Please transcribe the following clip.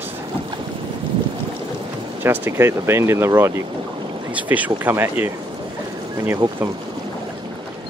Just to keep the bend in the rod, these fish will come at you when you hook them.